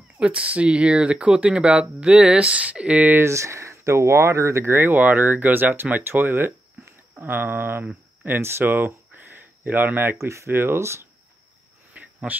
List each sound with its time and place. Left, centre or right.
0.2 s speech: right
3.2 s speech: right
4.7 s speech: right
8.6 s speech: right
10.1 s speech: right
11.9 s cricket: right